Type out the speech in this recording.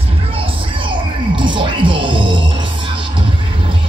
Explosión en tus oídos.